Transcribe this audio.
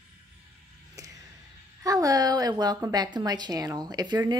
Hello and welcome back to my channel. If you're new,